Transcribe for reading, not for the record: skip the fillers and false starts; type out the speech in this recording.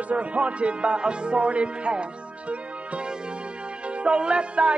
Are haunted by a sordid past. So let thy